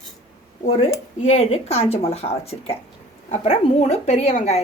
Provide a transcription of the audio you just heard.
ஒரு 7 காஞ்ச மிளகா வச்சுருக்கேன். அப்புறம் 3 பெரிய வெங்காயம்.